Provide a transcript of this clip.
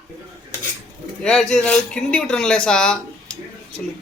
ஏதாச்சும் கிண்டி விட்டுறணும் லேசா சொல்லு.